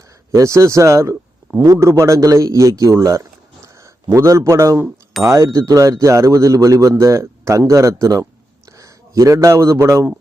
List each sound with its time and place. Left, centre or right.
0.3 s a man's voice: right